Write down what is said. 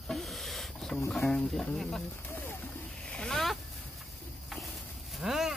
សងខាងទៀត។ ណា។